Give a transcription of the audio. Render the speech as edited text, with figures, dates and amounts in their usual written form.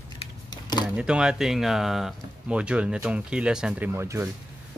Yan, itong ating module, nitong keyless entry module.